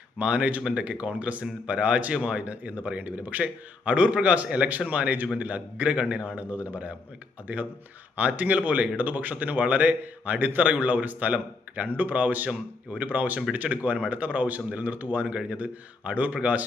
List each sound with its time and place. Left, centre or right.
0.2 s speech: right